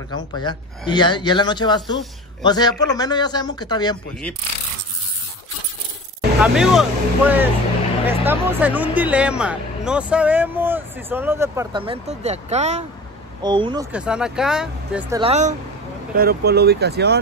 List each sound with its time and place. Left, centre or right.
0.1 s a man's voice: centre
6.4 s speech: centre
13.9 s speech: centre
16.2 s speech: right